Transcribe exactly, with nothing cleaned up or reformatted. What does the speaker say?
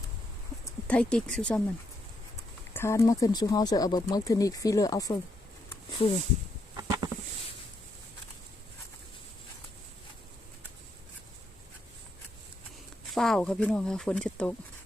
Teig zusammen. Kann machen zu Hause, aber möchte nicht viele Auffuhr. ฟ้าวค่ะพี่น้องค่ะฝนจะตก。